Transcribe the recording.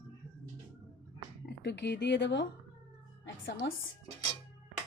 একটু ঘি দিয়ে দেবো 1 চামচ।